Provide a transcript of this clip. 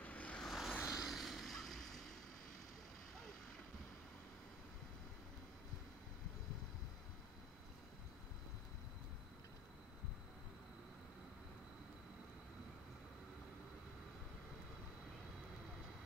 (no speech)